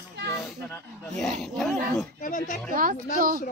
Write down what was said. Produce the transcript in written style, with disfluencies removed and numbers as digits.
Ja mám takto. Takto.